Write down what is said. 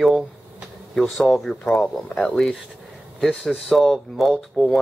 You'll solve your problem. At least this has solved multiple